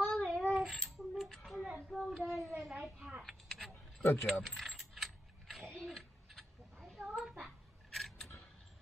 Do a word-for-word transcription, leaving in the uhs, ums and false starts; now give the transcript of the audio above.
And it rolled over and I catched it. Good job. I got that.